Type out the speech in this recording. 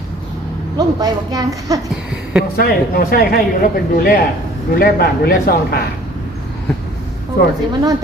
ลงไปบักอย่างค่ะ น้องไส้น้องไส้ให้อยู่แล้วเป็นดูแลบ้านดูแลซองถ่า เพราะว่าสิมานอน